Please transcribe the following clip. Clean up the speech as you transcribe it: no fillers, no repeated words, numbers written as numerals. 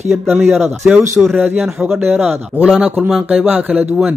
Iyo dhalinyarada si ay u soo raadiyaan xogo dheeraada ulana kulmaan qaybaha kala duwan.